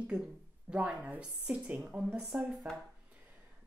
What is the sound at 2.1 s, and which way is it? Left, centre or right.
Speech, centre.